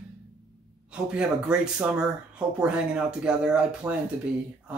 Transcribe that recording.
Hope you have a great summer. Hope we're hanging out together. I plan to be.